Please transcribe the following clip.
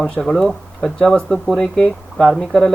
ಅಂಶಗಳು: ಕಚ್ಚಾ ವಸ್ತು ಪೂರೈಕೆ, ಕಾರ್ಮಿಕರ.